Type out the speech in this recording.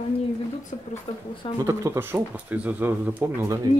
Они ведутся просто по самому... Ну так кто-то шел просто и запомнил, да?